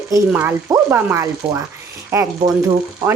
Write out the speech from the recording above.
এই মালপো বা মালপোয়া। এক বন্ধু।